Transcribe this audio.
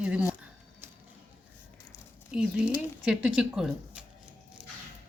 ఇది చెట్టు చిక్కుడు.